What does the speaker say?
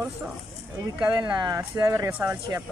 Ubicada en la ciudad de Berriozábal, Chiapas.